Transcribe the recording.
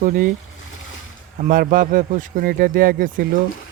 আমার বাপে পুষ্করিণীটা দেয়া গেছিল।